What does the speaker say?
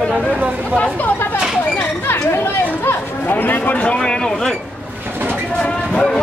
कस्तो हो तपाईँहरूको? होइन, हुन्छ, हामीले लगे हुन्छ।